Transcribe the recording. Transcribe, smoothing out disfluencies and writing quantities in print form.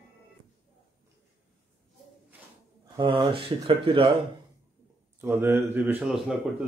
হ্যাঁ শিক্ষার্থীরা, তোমাদের যে বিষয় আলোচনা করতে